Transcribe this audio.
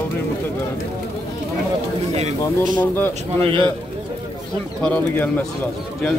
Yumurta garanti. Normalde böyle full paralı gelmesi lazım. Gel.